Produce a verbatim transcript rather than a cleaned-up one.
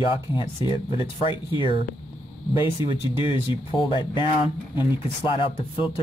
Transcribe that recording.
Y'all can't see it, but it's right here. Basically what you do is you pull that down and you can slide out the filter.